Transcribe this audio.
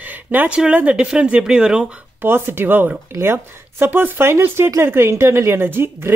நேச்சுரலாக இந்த டிஃப்ரென்ஸ் எப்படி வரும்? பாசிட்டிவாக வரும் இல்லையா? சப்போஸ் ஃபைனல் ஸ்டேட்டில் இருக்கிற இன்டர்னல் எனர்ஜி.